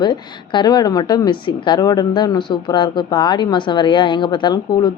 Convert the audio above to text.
கருவாடு மட்டும் மிஸ்ஸிங். கருவாடு இருந்தால் இன்னும் சூப்பராக இருக்கும். இப்போ ஆடி மாதம் வரையா எங்கே பார்த்தாலும் கூழ்.